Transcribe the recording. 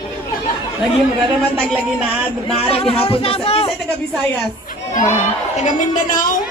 Lagi mura naman taglagi na naara gihapon sa kisay taga Visayas. Taga Mindanao.